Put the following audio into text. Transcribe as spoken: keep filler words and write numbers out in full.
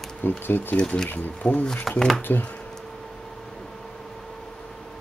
Вот это я даже не помню, что это.